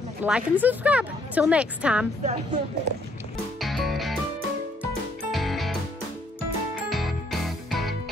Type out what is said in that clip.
Like and subscribe. Till next time.